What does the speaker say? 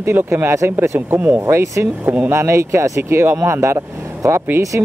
Y lo que me da esa impresión como racing, como una naked, así que vamos a andar rapidísimo.